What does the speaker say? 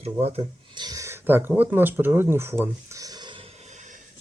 Так, от наш природній фон.